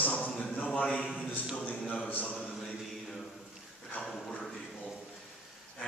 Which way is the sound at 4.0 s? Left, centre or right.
Left.